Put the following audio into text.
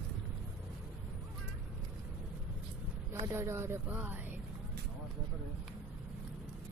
Da da da da bye.